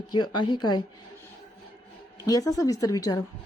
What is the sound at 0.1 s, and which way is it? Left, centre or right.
Speech, centre.